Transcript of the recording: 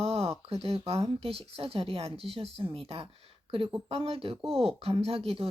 그들과 함께 식사 자리에 앉으셨습니다. 그리고 빵을 들고 감사기도를